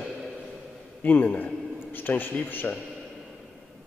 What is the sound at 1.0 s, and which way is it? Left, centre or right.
A man's voice, left.